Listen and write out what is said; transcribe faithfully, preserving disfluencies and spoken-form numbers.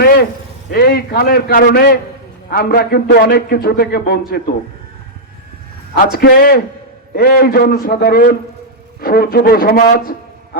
এই খালের কারণে আমরা কিন্তু অনেক কিছু থেকে বঞ্চিত। আজকে এই জনসাধারণ, যুব সমাজ।